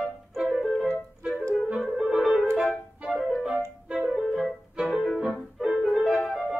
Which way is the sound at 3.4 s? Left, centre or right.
Centre.